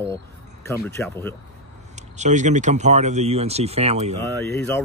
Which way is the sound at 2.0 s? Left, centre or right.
Right.